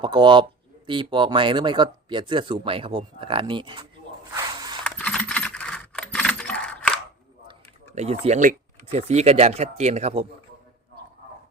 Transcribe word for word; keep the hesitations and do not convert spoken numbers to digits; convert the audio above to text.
ประกอบตีปอกใหม่หรือไม่ก็เปลี่ยนเสื้อสูบใหม่ครับผมอาการนี้ ได้ยินเสียงเหล็กเสียดสีกันอย่างชัดเจนนะครับผม